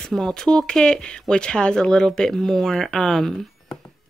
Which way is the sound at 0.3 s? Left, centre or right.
Centre.